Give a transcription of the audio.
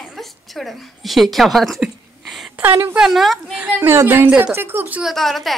बस छोड़ो। ये क्या बात है, तारीफ करना मेरा दही देता। सबसे खूबसूरत औरत है।